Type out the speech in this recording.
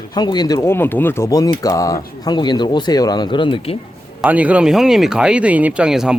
한국인들 오면 돈을 더 버니까 한국인들 오세요라는 그런 느낌? 아니, 그러면 형님이 가이드인 입장에서 한번.